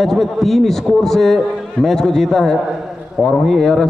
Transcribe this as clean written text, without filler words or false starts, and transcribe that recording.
Match में 3 score से match को जीता है और वहीं ARS।